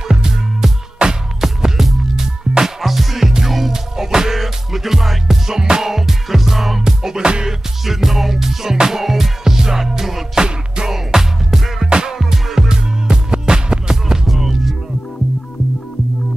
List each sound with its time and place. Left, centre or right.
0.1 s music: centre
1.0 s music: right
1.4 s music: centre
3.7 s music: centre
5.5 s music: right
5.9 s music: centre
7.2 s music: right
7.4 s music: centre
10.3 s music: right
10.9 s music: centre
14.2 s music: centre